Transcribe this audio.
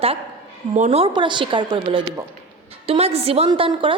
তাক মনৰ পৰা স্বীকাৰ কৰিবলৈ দিব। তোমাক জীৱন দান কৰা।